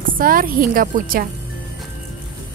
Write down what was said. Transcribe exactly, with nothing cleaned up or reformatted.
Besar hingga pucat.